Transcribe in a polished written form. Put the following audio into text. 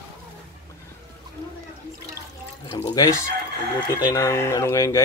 Ayan po guys, magluto tayo ng ano ngayon guys.